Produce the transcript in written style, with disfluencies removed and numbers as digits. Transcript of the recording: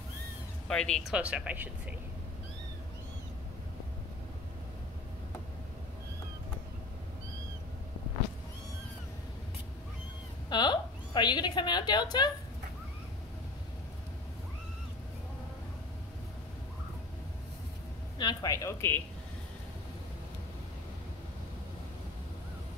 Or the close-up, I should say. Oh? Are you going to come out, Delta? Not quite. Okay.